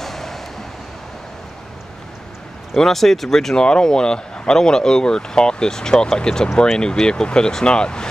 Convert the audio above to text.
And when I say it's original, I don't want to over talk this truck like it's a brand new vehicle, because it's not.